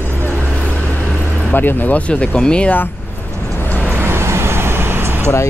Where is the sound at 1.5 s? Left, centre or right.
Left.